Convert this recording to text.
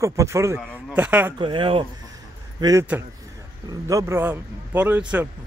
Potvrdi? Naravno. Tako je, evo, vidite. Dobro, a porodica,